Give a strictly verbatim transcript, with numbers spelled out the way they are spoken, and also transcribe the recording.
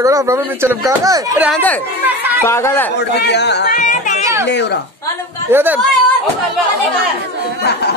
प्रभु पीछे लपका रहने दे, पागल है। ले ये दे।